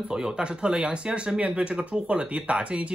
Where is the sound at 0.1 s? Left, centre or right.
Centre.